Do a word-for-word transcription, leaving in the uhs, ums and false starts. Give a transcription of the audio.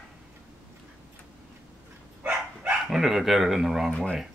I wonder if I got it in the wrong way.